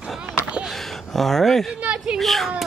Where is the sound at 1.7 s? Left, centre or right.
Centre.